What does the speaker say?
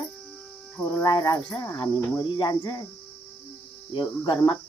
थोरो लगाइरहेको छ, हामी मरिजान्छ। यो घरमा।